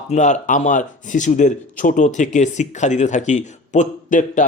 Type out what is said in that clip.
আপনার আমার শিশুদের ছোট থেকে শিক্ষা দিতে থাকি। প্রত্যেকটা।